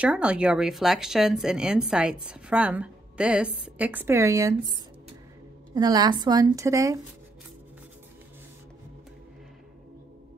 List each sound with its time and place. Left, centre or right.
0.0 s speech: centre
5.8 s a woman's voice: centre